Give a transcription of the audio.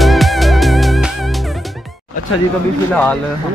अच्छा जी, तो अभी फ़िलहाल हम।